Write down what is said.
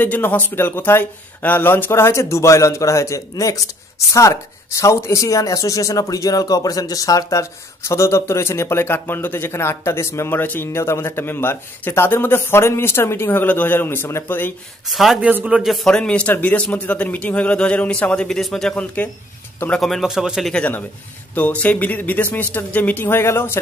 জন্য হসপিটাল কোথায় লঞ্চ করা হয়েছে? দুবাই লঞ্চ করা হয়েছে। Next, SAARC, South Asian Association of Regional Cooperation, যে সার্ক, তার সদর দপ্তর রয়েছে নেপালের কাঠমান্ডুতে, যেখানে 8টা দেশ মেম্বার রয়েছে, ইন্ডিয়াও তার মধ্যে একটা মেম্বার। সে তাদের মধ্যে foreign minister meeting হয়ে গেল 2019-এ। মানে এই সার্ক দেশগুলোর যে ফরেন মিনিস্টার, বিদেশ মন্ত্রী, তাদের মিটিং হয়ে গেল 2019-এ। আমাদের বিদেশ মন্ত্রী এখনকে তোমরা কমেন্ট বক্সে অবশ্যই লিখে জানাবে। তো সেই বিদেশ মিনিস্টার যে মিটিং হয়ে গেল, সেটা।